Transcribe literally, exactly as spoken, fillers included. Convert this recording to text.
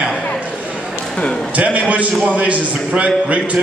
Tell me which one of these is the correct retail.